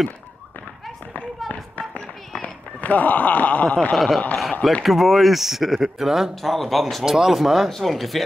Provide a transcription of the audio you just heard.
Beste voetballers Sportclub. Lekker boys. Gedaan? 12 ballen, 12 maar? Ze wonen geen.